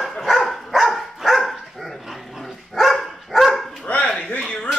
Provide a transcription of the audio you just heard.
Riley, who you